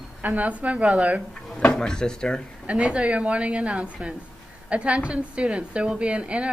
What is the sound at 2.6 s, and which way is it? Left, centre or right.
A woman's voice, centre.